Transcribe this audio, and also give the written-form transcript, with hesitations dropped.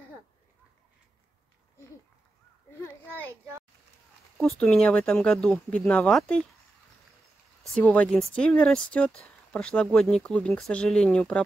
Куст у меня в этом году бедноватый. Всего в один стебель растет. Прошлогодний клубень, к сожалению, пропал.